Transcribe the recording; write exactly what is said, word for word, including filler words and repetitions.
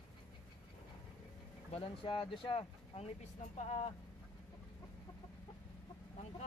Balansyado siya. Ang nipis ng paa. Tangkad.